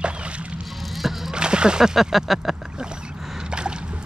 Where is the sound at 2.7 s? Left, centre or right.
Right.